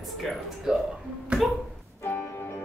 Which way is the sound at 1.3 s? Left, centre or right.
Centre.